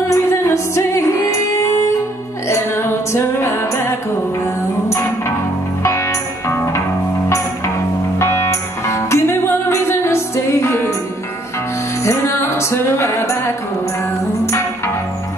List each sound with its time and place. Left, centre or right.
0.1 s music: left
2.4 s music: left
5.9 s music: left
12.0 s music: left